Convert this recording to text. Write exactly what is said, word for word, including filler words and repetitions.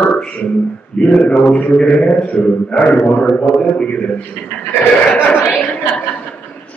And you didn't know what you were getting into. Now you're wondering, what did we get into?